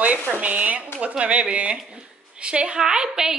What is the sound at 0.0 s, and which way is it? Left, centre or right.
A woman's voice, right.